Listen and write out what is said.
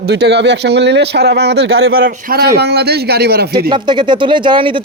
দুইটা গাভি একসঙ্গে নিলে সারা বাংলাদেশ গাড়ি ভাড়া সারা বাংলাদেশ গাড়ি ভাড়া ফ্রি। টেকনাফ থেকে তেঁতুলিয়া যারা নিতে।